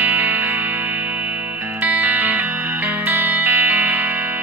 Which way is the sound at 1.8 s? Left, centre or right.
Right.